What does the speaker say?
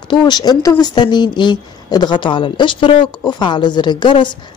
انتوا مستنيين إيه؟ اضغطوا على الاشتراك وفعلوا زر الجرس.